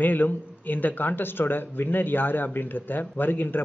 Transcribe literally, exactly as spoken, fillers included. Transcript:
மேலும் இந்த கான்டெஸ்டோட வின்னர் யாரு அப்படின்றத வருகின்ற.